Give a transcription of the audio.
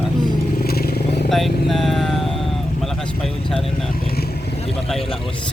Nung time na malakas pa yung channel natin, di ba tayo laos?